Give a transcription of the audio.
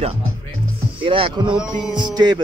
এরা এখনো অব্দি স্টেবল।